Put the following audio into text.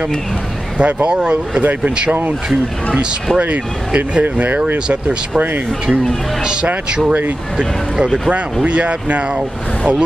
They've been shown to be sprayed in the areas that they're spraying to saturate the ground. We have now